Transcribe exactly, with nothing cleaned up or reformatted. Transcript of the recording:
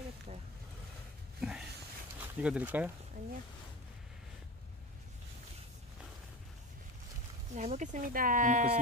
알겠어요. 네. 이거 드릴까요? 아니요. 잘 먹겠습니다. 잘 먹겠습니다.